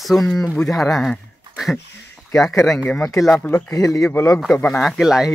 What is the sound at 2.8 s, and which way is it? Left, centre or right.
Speech, centre.